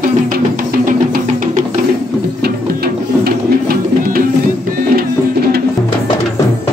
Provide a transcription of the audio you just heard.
(no speech)